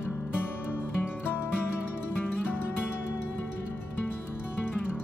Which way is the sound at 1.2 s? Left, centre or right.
Left.